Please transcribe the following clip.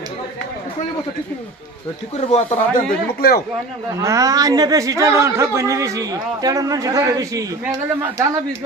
ঠিক করে বো তারা দেন মুকলেও। না, আন্য বেশি টেলন ঠকবেন বেশি, টেলন মানুষ ঠকে বেশি। দানা।